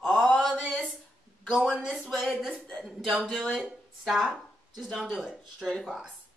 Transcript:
All this going this way, this, don't do it. Stop. Just don't do it. Straight across.